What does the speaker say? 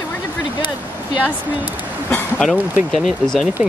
Working pretty good, if you ask me. I don't think any is anything.